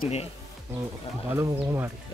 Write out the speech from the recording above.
ඔව් බලමු කොහොම හරි.